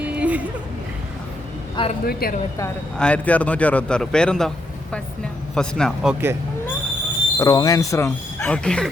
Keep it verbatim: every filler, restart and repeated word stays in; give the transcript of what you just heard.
അറുന്നൂറ്റി അറുപത്തി ആറ്. ആയിരത്തി അറുന്നൂറ്റി അറുപത്തി ആറ്. പേരെന്താ? Fasna. Fasna. Okay, wrong answer ആണ്. ഓക്കെ.